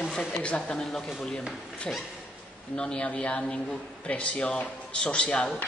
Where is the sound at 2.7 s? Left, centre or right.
Centre.